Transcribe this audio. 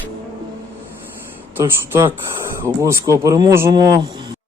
Так що так, обов'язково переможемо.